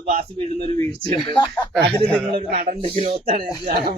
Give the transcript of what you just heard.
ഭാസി വീഴുന്ന ഒരു വീഴ്ചയുണ്ട്. അതിൽ നിങ്ങളൊരു നടന്റെ ഗ്രോത്താണ് ഞങ്ങൾക്ക് കാണാൻ.